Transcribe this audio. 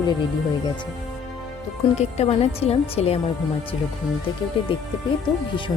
Ready হয়ে গেছে। তখন কেকটা বানাচ্ছিলাম, ছেলে আমার ঘুমাচ্ছিল। ঘুম থেকে উঠে দেখতে পেয়ে তো ভীষণ।